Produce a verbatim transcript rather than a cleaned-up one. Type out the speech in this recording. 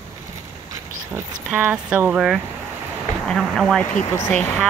So it's Passover. I don't know why people say